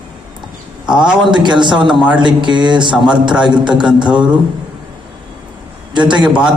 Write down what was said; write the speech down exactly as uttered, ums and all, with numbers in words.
ಆ ಒಂದು ಕೆಲಸವನ್ನು ಮಾಡಲಿಕ್ಕೆ ಸಮರ್ಥರಾಗಿರ್ತಕ್ಕಂಥವರು, ಜೊತೆಗೆ.